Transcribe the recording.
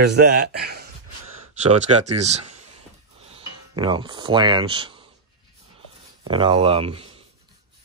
There's that. So it's got these, you know, flange, and I'll